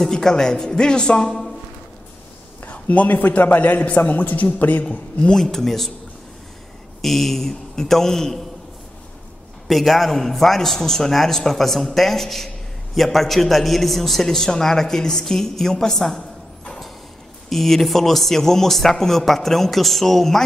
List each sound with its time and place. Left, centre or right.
0.1 s a man's voice: centre
2.6 s a man's voice: left
5.3 s a man's voice: centre
7.0 s a man's voice: centre
9.7 s a man's voice: centre
17.5 s a man's voice: centre